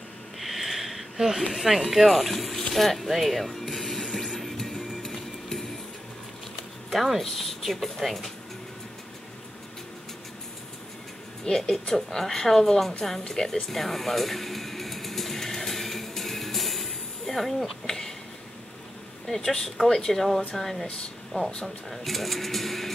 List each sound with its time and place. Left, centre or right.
0.4 s sniff: centre
1.5 s speech: centre
3.9 s music: centre
6.9 s speech: centre
11.5 s speech: left
11.9 s speech: centre
13.3 s music: centre
19.2 s speech: centre
21.3 s speech: left
21.6 s speech: centre